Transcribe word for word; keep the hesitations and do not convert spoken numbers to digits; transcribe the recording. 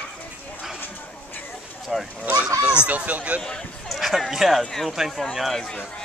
Sorry. Does it, does it still feel good? Yeah, it's a little painful on the eyes, but.